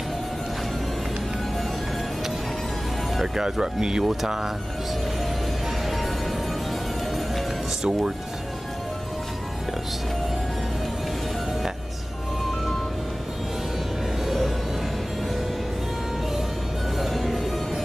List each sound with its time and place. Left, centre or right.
3.3 s speech: centre
4.0 s speech: centre
17.0 s music: centre